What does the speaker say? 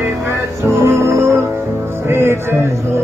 Jesús, mi Jesús.